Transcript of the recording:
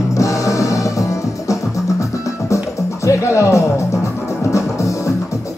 Chécalo.